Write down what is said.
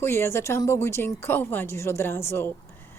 Ja zaczęłam Bogu dziękować już od razu.